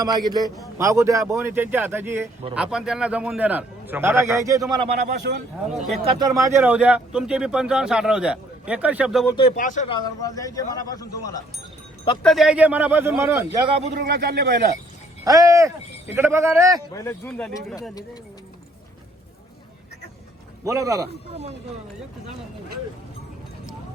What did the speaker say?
मागितले, मागू द्या. भोवनी त्यांच्या हाताची आहे. आपण त्यांना जमवून देणार. दादा, घ्यायचे तुम्हाला मनापासून. 71 माझे राहू द्या, तुमचे बी 55-60 राहू द्या. एकच शब्द बोलतोय, 65,000 रुपये द्यायचे मनापासून तुम्हाला, फक्त द्यायचे मनापासून. म्हणून जगा बुद्रुकला चालले पहिलं. अय, इकडे बघा रे. बैल जून झाली इकडे. बोला दादा.